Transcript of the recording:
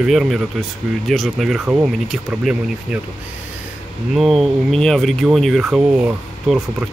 Фермеры, то есть держат на верховом, и никаких проблем у них нету. Но у меня в регионе верхового торфа практически.